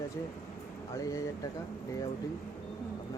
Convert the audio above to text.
আছে 2500 টাকা day outing. আপনার।